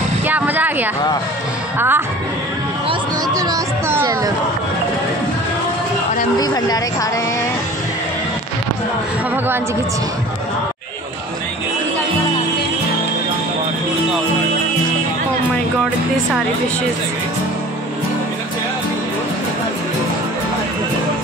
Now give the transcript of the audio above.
क्या मजा आ गया? चलो, और हम भी भंडारे खा रहे हैं भगवान जी की। Oh my God, इतनी सारी फिशेस।